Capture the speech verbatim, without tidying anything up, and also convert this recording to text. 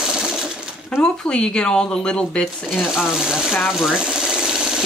And hopefully you get all the little bits in, of the fabric.